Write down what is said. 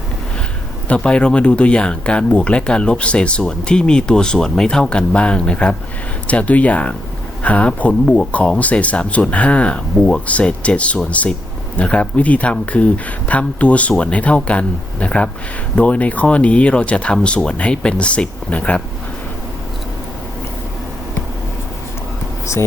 ต่อไปเรามาดูตัวอย่างการบวกและการลบเศษส่วนที่มีตัวส่วนไม่เท่ากันบ้างนะครับ จากตัวอย่างหาผลบวกของเศษ3ส่วน5บวกเศษ7ส่วน10นะครับ วิธีทำคือทำตัวส่วนให้เท่ากันนะครับ โดยในข้อนี้เราจะทำส่วนให้เป็น10นะครับ เศ